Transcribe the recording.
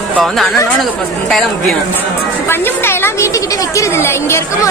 இப்போ வந்து அண்ணன் உனக்கு மிட்டாய் தான் முக்கியம். பஞ்சு மிட்டாயெல்லாம் வீட்டுக்கிட்ட விற்கிறது இல்ல. இங்க இருக்கும்.